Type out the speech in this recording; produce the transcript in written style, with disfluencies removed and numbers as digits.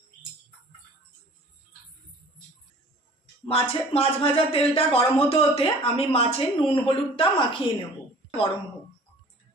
মাছ ভাজা তেলটা গরম হতে হতে আমি মাছের নুন হলুদটা মাখিয়ে নেব। গরম হোক।